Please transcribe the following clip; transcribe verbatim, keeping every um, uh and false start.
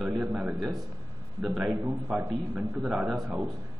Earlier marriages, the bridegroom's party went to the Raja's house.